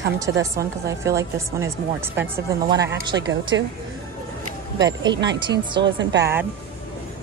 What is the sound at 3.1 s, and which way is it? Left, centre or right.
Speech, right.